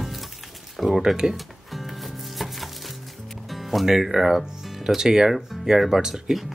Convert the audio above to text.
তো ওটাকে ফোনের এটা হচ্ছে ইয়ারবাডস আর কি।